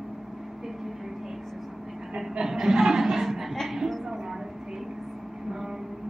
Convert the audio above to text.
53 takes or something. I don't know. It was a lot of takes.